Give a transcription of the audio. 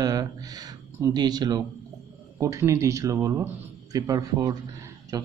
দিয়েছিল, কঠিনই দিয়েছিল বলবো। পেপার 4।